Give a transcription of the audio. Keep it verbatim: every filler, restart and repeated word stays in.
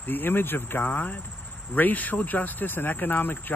The image of God, racial justice and economic justice.